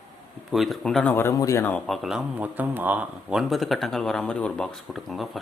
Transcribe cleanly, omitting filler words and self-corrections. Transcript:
இப்போ இதற்குண்டான வரமுறையை நம்ம பார்க்கலாம். மொத்தம் 9 கட்டங்கள் வர மாதிரி ஒரு பாக்ஸ் போட்டுக்கோங்க.